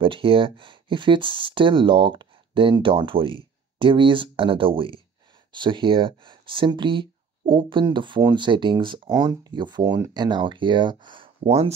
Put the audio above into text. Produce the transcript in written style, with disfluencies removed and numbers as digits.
But here, if it's still locked, then don't worry, there is another way. So here, simply open the phone settings on your phone, and now here, once